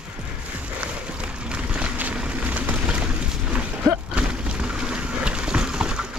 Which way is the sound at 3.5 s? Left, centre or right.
Right.